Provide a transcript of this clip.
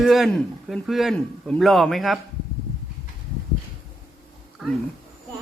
พื่อนเพื่อนเพื่อนผมหล่อไหมครับ